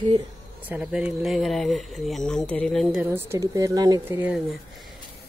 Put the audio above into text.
சில பேர் இல்லைங்கிறாங்க, அது என்னன்னு தெரியல. இந்த ரோஸ் செடி பேர்லாம் எனக்கு தெரியாதுங்க.